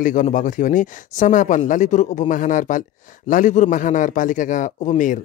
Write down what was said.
गर्नुभएको थियो भने समापन ललितपुर महानगरपालिकाका उपमेयर।